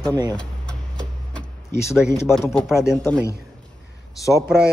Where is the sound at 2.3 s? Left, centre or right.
Centre.